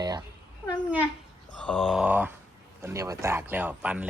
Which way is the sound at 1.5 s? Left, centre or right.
Centre.